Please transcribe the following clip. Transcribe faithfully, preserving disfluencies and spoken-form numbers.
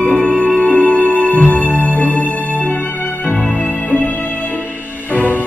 (no speech)